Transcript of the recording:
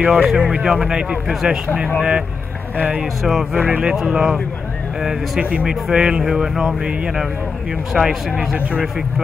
Awesome. We dominated possession in there. You saw very little of the City midfield, who are normally, you know, young Syson is a terrific